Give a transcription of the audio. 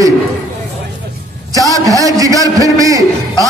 चाक है जिगर फिर भी।